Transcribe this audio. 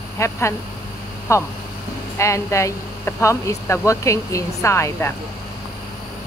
Happen pump, and the pump is the working inside.